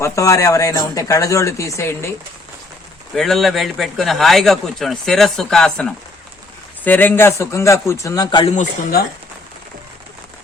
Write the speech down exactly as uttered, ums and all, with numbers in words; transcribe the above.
కొత్తవారు ఎవరైనా ఉంటే కళ్ళజోళ్ళు తీసేయండి. వేళ్ళల్లో వేళ్ళు పెట్టుకుని హాయిగా కూర్చోండి. స్థిర సుఖాసనం. స్థిరంగా సుఖంగా కూర్చుందాం. కళ్ళు మూసుకుందాం.